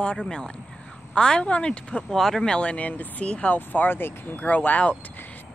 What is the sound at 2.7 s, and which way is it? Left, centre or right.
Speech, left.